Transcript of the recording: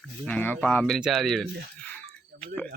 ഞങ്ങൾ പാമ്പിന് ചാരി ഇടും.